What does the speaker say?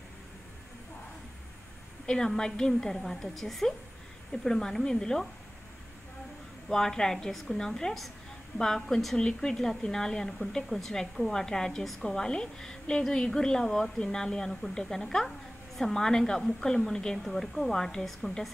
ఇలా మగ్గిన తర్వాత వచ్చేసి ఇప్పుడు మనం ఇందులో వాటర్ యాడ్ చేసుకుందాం ఫ్రెండ్స్. బాగా కొంచెం లిక్విడ్లా తినాలి అనుకుంటే కొంచెం ఎక్కువ వాటర్ యాడ్ చేసుకోవాలి. లేదు ఇగురులా తినాలి అనుకుంటే కనుక సమానంగా ముక్కలు మునిగేంత వరకు వాటర్ వేసుకుంటే.